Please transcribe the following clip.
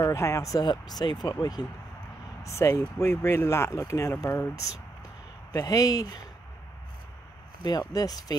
Birdhouse up, see what we can see. We really like looking at our birds. But he built this fence.